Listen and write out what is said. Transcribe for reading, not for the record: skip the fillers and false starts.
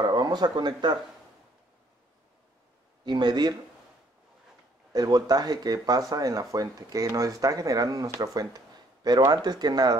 Ahora vamos a conectar y medir el voltaje que pasa en la fuente, que nos está generando nuestra fuente. Pero antes que nada,